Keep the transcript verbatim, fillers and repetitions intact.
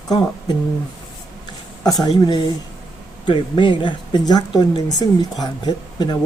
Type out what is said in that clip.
ก็เป็น อาศัยอยู่ใน กลีบเมฆนะเป็นยักษ์ตนหนึ่งซึ่งมีขวานเพชรเป็นอาวุธ